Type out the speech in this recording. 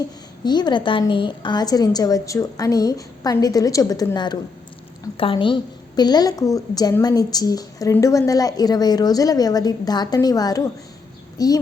ఈ వ్రతాన్ని ఆచరించవచ్చు అని పండితులు చెబుతున్నారు. కానీ పిల్లలకు జన్మనిచ్చి 220 రోజుల వ్యవధి దాటని వారు ఈ.